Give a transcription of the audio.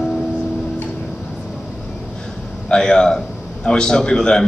I always tell people that I'm